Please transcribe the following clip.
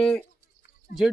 જે.